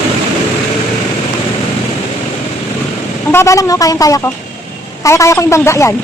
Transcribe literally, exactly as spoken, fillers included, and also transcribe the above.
Ang baba lang, no? Kayang-kaya ko. Kaya-kaya ko yung bangga yan.